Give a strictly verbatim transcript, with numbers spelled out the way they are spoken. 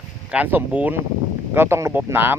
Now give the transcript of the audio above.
การสมบูรณ์ก็ต้องระบบน้ำ